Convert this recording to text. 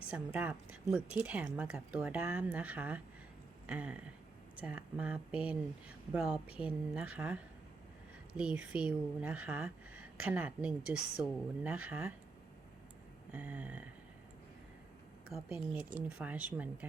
สำหรับหมึกที่แถมมากับตัวด้ามนะคะ จะมาเป็น ball pen นะคะ refill นะคะ ขนาด 1.0 นะคะ ก็เป็น made in France เหมือนกัน